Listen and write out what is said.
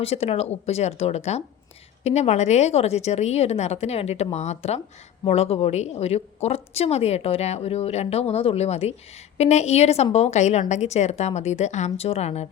ആവശ്യത്തിനുള്ള ഉപ്പ് ചേർത്ത് കൊടുക്കാം. പിന്നെ വളരെ കുറച്ച് ചെറിയൊരു നിറത്തിന് വേണ്ടിയിട്ട് മാത്രം മുളക് പൊടി ഒരു കുറച്ച് മതി കേട്ടോ, ഒരു രണ്ടോ മൂന്നോ തുള്ളി മതി. പിന്നെ ഈ ഒരു സംഭവം കയ്യിലുണ്ടെങ്കിൽ ചേർത്താൽ മതി. ഇത് ആംചൂറാണ് കേട്ടോ.